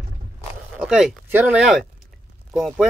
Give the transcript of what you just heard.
Ok, cierra la llave. Como pueden